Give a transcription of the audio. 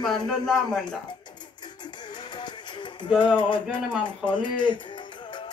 بنده نمانده. جای آقا جانم هم خالی.